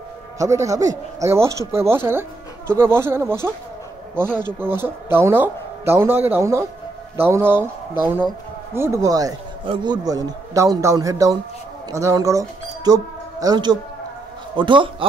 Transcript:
খাবে এটা, খাবে? আগে বস, চুপ করে বস। এখানে চুপ করে বস, এখানে বসো, বসো, চুপ করে বসো। ডাউন হও, ডাউন হও, আগে ডাউন হও, ডাউন হও, ডাউন হও। Good boy, good boy. Down, down, head down, মাথা ডাউন করো। চুপ, এখন চুপ, ওঠো।